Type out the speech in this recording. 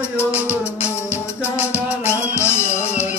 Olur mu? Canana kayılır.